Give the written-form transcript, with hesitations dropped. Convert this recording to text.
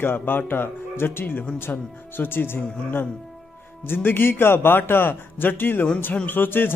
बाटा जटिल हुन्छन्, सोचे झैँ हुन्नन्। जिन्दगीका बाटा जटिल हुन्छन्, सोचे।